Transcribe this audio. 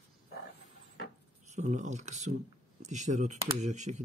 Sonra alt kısım dişleri oturtacak şekilde.